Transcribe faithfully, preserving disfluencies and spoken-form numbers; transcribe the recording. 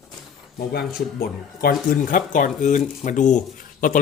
มาวางชุดบน ก่อนอื่นครับก่อนอื่นมาดูลอตเตอ